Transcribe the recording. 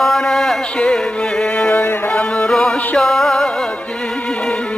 شێوێ ئەمڕۆ شادی.